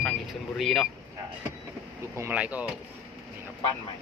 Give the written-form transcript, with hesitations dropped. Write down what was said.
ตั้งอยู่ชลบุรีเนาะ ใช่ ดูพวงมาลัยก็นี่ครับ ปั้นใหม่